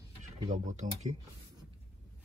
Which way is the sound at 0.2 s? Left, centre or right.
Right.